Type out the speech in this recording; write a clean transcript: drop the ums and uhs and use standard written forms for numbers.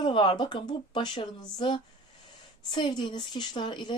Var. Bakın bu başarınızı sevdiğiniz kişiler ile